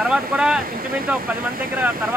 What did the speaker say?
తర్వాత కూడా ఇంచుమించు ఒక 10 మంది దగ్గర తర్వాత.